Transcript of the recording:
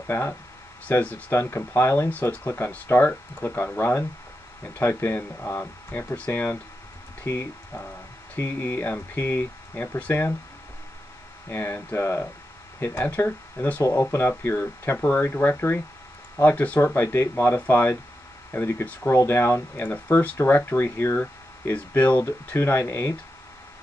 That. It says it's done compiling, so let's click on Start, and click on Run, and type in ampersand TEMP ampersand, and hit enter, and this will open up your temporary directory. I like to sort by date modified, and then you can scroll down, and the first directory here is build 298.